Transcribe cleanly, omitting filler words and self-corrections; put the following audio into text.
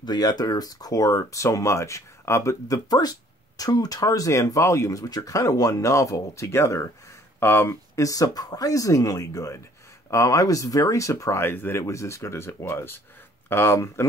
the At the Earth's Core so much, but the first two Tarzan volumes, which are kind of one novel together, is surprisingly good. I was very surprised that it was as good as it was. And